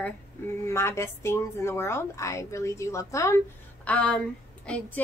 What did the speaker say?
My best things in the world. I really do love them. I did.